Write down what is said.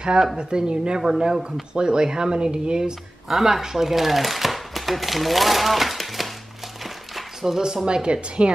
Cup, but then you never know completely how many to use. I'm actually gonna get some more out. So this will make it 10.